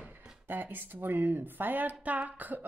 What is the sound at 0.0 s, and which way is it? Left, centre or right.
Speech, right.